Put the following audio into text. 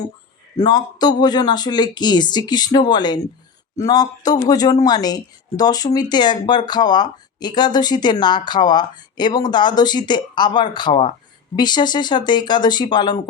নক্তভোজন আসলে কি? শ্রীকৃষ্ণ বলেন, নক্তভোজন মানে দশমীতে একবার খাওয়া, একাদশীতে না খাওয়া এবং দ্বাদশীতে আবার খাওয়া। বিশ্বাসের সাথে একাদশী পালন।